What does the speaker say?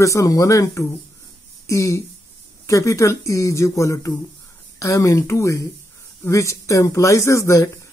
Equation 1 and 2, E, capital E is equal to M into A, which implies that